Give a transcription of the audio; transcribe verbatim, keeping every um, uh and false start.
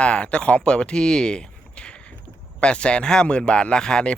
เจ้าของเปิดไว้ที่ แปดแสนห้าหมื่น บาท ราคาใน